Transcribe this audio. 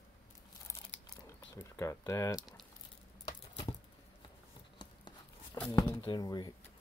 So we've got that. And then we